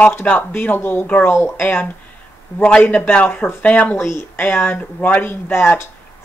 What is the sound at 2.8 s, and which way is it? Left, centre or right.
Speech, centre.